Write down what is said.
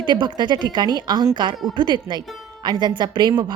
ते भक्ताच्या ठिकाणी अहंकार उठू देत नाहीत आणि त्यांचा प्रेमभाव.